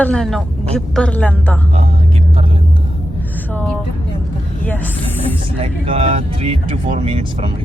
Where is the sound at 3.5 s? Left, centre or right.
Centre.